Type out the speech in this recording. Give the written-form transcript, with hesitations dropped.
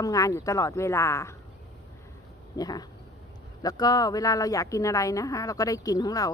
ำงานอยู่ตลอดเวลา เนี่ยค่ะ แล้วก็เวลาเราอยากกินอะไรนะคะ เราก็ได้กินของเรา